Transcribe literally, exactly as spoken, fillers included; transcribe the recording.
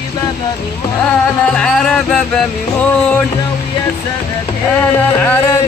أنا العرب بابا ميمون، أنا العرب.